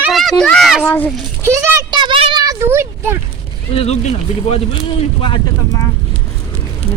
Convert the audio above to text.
একটা বেড়া দুধ। ওই যে দুধ দিন বিড়ি বয় দিব তোমার আচ্ছা না।